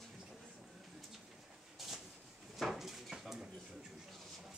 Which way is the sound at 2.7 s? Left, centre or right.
Centre.